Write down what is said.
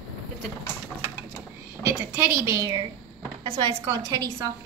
It's a teddy bear. That's why it's called Teddy Soft.